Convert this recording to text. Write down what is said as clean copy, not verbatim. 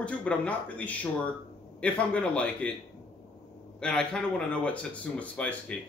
To, but I'm not really sure if I'm going to like it. And I kind of want to know what Satsuma Spice Cake